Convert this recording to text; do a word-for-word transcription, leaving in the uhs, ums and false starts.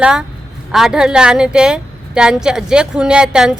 आढळलं आणि ते त्यांच्या जे खुने आहेत त्यांच्या.